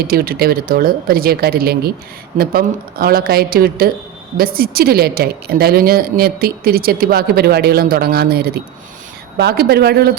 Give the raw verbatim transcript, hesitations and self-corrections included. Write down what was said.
കയറ്റി വിട്ടിട്ടേ വരത്തുള്ളൂ, പരിചയക്കാരില്ലെങ്കിൽ. ഇന്നിപ്പം അവളെ കയറ്റി വിട്ട് ബസ് ഇച്ചിരി ലേറ്റായി. എന്തായാലും ഞാൻ എത്തി തിരിച്ചെത്തി ബാക്കി പരിപാടികളും തുടങ്ങാമെന്ന് കരുതി. ബാക്കി പരിപാടികൾ.